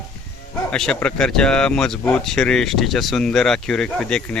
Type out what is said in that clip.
अशा प्रकारच्या मजबूत शरीरयष्टीच्या सुंदर आखीव रेखीव देखण्या.